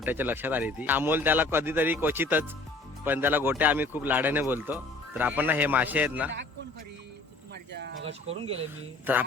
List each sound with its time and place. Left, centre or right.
0.0 s speech: centre
7.5 s a sound: right
8.0 s speech: centre